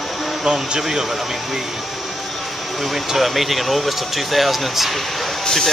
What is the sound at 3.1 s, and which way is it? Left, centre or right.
Speech, centre.